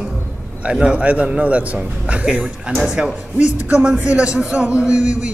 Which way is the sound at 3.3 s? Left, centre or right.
Right.